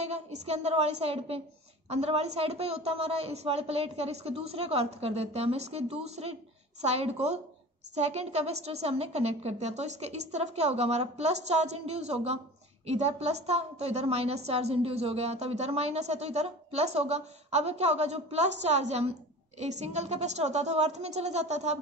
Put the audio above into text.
इसके अंदर वाली साइड पे, अंदर वाली साइड पे ही होता हमारा इस वाले प्लेट का, इसके दूसरे को अर्थ कर देते हैं हम, इसके दूसरे साइड को सेकंड कैपेसिटर से हमने कनेक्ट कर दिया। तो इसके इस तरफ क्या होगा, हमारा plus charge induce होगा, इधर प्लस था तो इधर minus charge induce हो गया, तब इधर माइनस है तो इधर प्लस होगा। अब क्या होगा, जो प्लस चार्ज है, हम एक सिंगल कैपेसिटर होता था वो अर्थ में चला जाता था। अब।